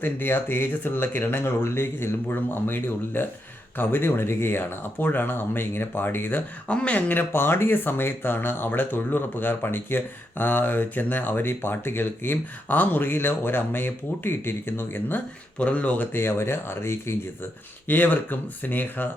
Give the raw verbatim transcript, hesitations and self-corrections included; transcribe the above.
ആ തേജസ്സുള്ള കിരണങ്ങൾ ഉള്ളിലേക്ക് ചെല്ലുമ്പോഴും അമ്മയുടെ ഉള്ളിൽ കവിത ഉണരുകയാണ്. അപ്പോഴാണ് അമ്മ ഇങ്ങനെ പാടിയത്. അമ്മ അങ്ങനെ പാടിയ സമയത്താണ് അവിടെ തൊഴിലുറപ്പുകാർ പണിക്ക് ചെന്ന് അവർ ഈ പാട്ട് കേൾക്കുകയും ആ മുറിയിൽ ഒരമ്മയെ പൂട്ടിയിട്ടിരിക്കുന്നു എന്ന് പുറം ലോകത്തെ അവർ അറിയിക്കുകയും ചെയ്തത്. ഏവർക്കും സ്നേഹ.